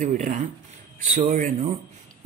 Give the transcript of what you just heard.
விடுறான். சோழனும்.